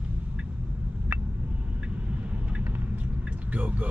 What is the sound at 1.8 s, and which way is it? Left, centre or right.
Vehicle, right.